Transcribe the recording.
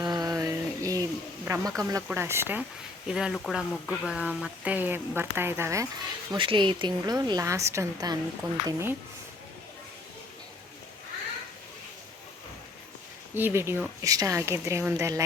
ಈ ಬ್ರಹ್ಮಕಮಲ ಕೂಡ ಅಷ್ಟೇ, ಇದರಲ್ಲೂ ಕೂಡ ಮೊಗ್ಗು ಮತ್ತೆ ಬರ್ತಾ ಇದ್ದಾವೆ. ಮೋಸ್ಟ್ಲಿ ಈ ತಿಂಗಳು ಲಾಸ್ಟ್ ಅಂತ ಅಂದ್ಕೊತೀನಿ. ಈ ವಿಡಿಯೋ ಇಷ್ಟ ಆಗಿದ್ದರೆ ಒಂದು.